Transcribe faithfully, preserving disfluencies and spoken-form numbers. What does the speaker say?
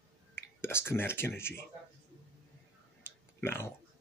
That's kinetic energy. Now,